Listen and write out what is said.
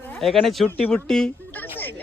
এখানে ছুট্টি বুট্টি।